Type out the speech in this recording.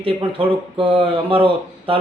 તે પણ થોડુંક અમારો.